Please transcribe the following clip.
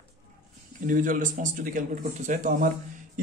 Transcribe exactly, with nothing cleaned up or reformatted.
Individual response যদি calculate করতে চাই, তো আমার।